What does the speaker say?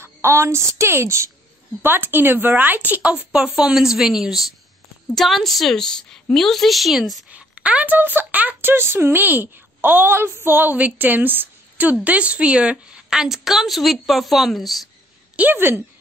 on stage, but in a variety of performance venues. Dancers, musicians, and also actors may all fall victims to this fear and comes with performance. Even